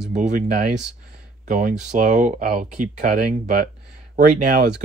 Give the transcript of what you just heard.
Moving nice, going slow. I'll keep cutting, but right now it's